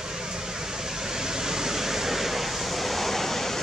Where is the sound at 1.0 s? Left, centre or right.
Centre.